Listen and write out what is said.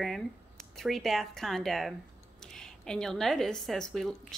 Room, 3 bath condo. And you'll notice as we